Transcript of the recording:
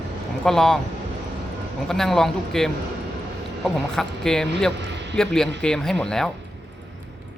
ผมก็ลอง ผมก็นั่งลองทุกเกม เพราะผมคัดเกมเรียบเรียงเกมให้หมดแล้ว